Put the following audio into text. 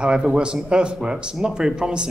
However, were some earthworks, not very promising.